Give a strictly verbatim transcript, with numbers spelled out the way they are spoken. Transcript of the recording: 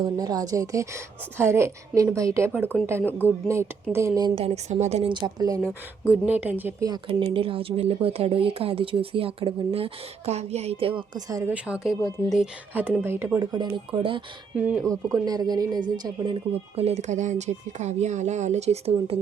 ఉన్న రాజు అయితే సరే నేను బయటే పడుకుంటాను, గుడ్ నైట్, నేను దానికి సమాధానం చెప్పలేను, గుడ్ నైట్ అని చెప్పి అక్కడి నుండి రాజు వెళ్ళిపోతాడు. ఇక అది చూసి అక్కడ ఉన్న కావ్య అయితే ఒక్కసారిగా షాక్ అయిపోతుంది. అతను బయట పడుకోవడానికి కూడా ఒప్పుకున్నారు కానీ నిజం చెప్పడానికి ఒప్పుకోలేదు కదా అని చెప్పి కావ్య అలా ఆలోచిస్తూ ఉంటుంది.